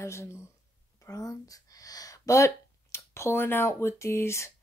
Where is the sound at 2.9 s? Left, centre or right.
Left.